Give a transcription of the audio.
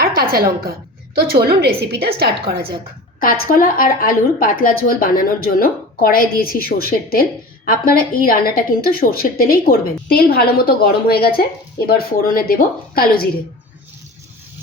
আর কাঁচা লঙ্কা। তো চলুন রেসিপিটা স্টার্ট করা যাক। কাঁচকলা আর আলুর পাতলা ঝোল বানানোর জন্য কড়াই দিয়েছি সর্ষের তেল। আপনারা এই রান্নাটা কিন্তু সর্ষের তেলেই করবেন। তেল ভালো মতো গরম হয়ে গেছে, এবার ফোড়নে দেব কালো জিরে।